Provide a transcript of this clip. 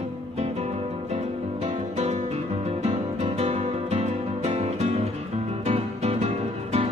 (no speech)